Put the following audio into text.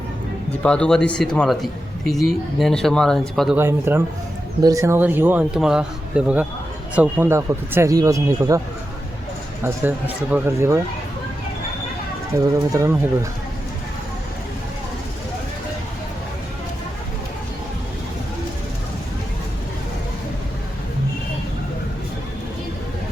जी पादुका दिसते तुम्हाला ती ती जी ज्ञानेश्वर महाराजांची पादुका आहे मित्रांनो. दर्शन वगैरे घेऊ आणि तुम्हाला ते बघा चौकोन दाखवतो चारही बाजूने. बघा असं असं प्रकारचे बघा, हे बघा मित्रांनो, हे बघा.